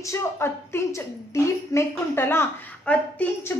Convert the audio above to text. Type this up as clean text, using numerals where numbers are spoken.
10 inch deep neck ಉಂಟಲ್ಲ, 10 inch.